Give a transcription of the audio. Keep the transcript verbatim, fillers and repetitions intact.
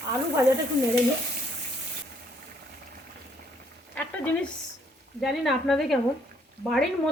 আলু ভাজাটা একটু নেড়ে নিই। একটা জিনিস জানি না আপনাদের কেমন, বাড়ির মধ্যে।